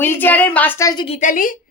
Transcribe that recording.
Wheel চেয়ারের master হচ্ছে গীতালি।